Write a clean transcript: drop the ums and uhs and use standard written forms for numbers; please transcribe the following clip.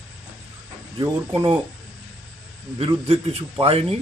যে ওর কোনো বিরুদ্ধে কিছু পায়নি।